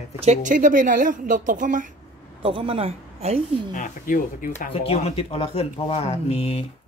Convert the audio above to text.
เช็ค damage หน่อยแล้วตบเข้ามา ตบเข้ามาหน่อยไอ้ Skill สั่ง skill มันติด Oracle เพราะว่ามี